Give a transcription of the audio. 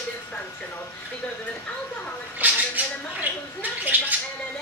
Dysfunctional because of an alcoholic father and a mother who's nothing but an